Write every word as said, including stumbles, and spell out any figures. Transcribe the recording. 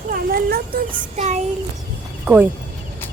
আমার নতুন স্টাইল। কই?